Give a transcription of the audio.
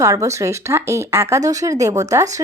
সর্বশ্রেষ্ঠা এই একাদশীর দেবতা।